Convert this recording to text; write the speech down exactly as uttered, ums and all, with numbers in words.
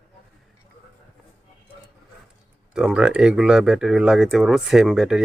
তো আমরা এগুলা ব্যাটারি লাগাইতে পারবো, সেম ব্যাটারি।